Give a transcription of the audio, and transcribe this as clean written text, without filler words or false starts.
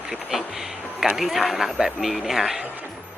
คลิปเอง การที่สาธารณะแบบนี้เนี่ยฮะ